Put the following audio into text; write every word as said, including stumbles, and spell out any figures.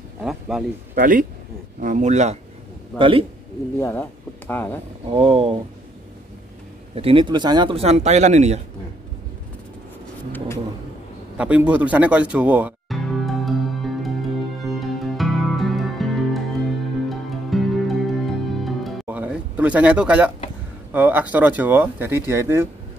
Alah, Bali. Bali? Nah, Mula. Bali? India lah, Buddha lah. Oh. Jadi ini tulisannya tulisan Thailand ini ya. Oh. Tapi mbuh tulisannya kayak Jawa. Tulisannya itu kayak uh, aksara Jawa. Jadi dia itu.